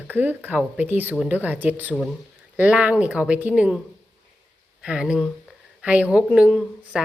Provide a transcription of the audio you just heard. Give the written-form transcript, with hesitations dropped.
คือเข้าไปที่0ด้วยค่ะ70ล่างนี่เข้าไปที่1 51ให้61